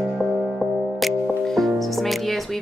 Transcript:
So some ideas we've